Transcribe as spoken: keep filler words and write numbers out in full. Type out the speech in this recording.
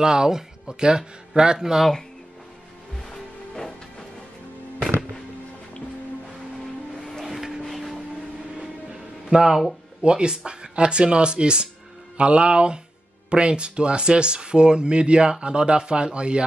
Allow. Okay, right now now what is asking us is allow print to access phone, media and other file on your